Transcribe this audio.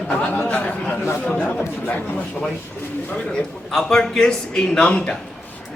Upper case এই নামটা।